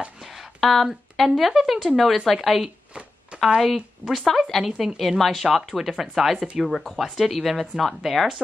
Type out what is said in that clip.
And the other thing to note is like I resize anything in my shop to a different size if you request it, even if it's not there. So